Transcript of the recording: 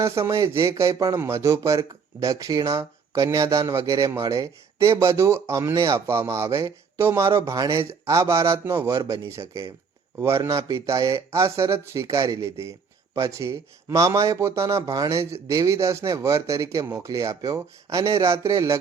સમયે જે કંઈ પણ મધુપર્ક, દક્ષિણા, કન્યાદાન વગેરે મળે તે બધું અમને આપવામાં આવે તો મારો ભાણેજ આ બારાતનો વર બની શકે. વરના પિતાએ આ શરત સ્વીકારી લીધી. પછી મામાએ પોતાના ભાણેજ દેવીદાસને વર તરીકે મોકલી આપ્યો અને રાત્રે.